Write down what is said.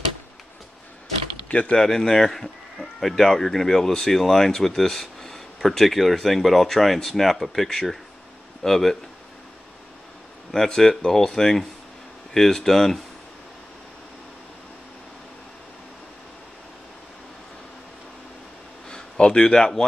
Get that in there. I doubt you're going to be able to see the lines with this particular thing, but I'll try and snap a picture of it. That's it. The whole thing is done. I'll do that one.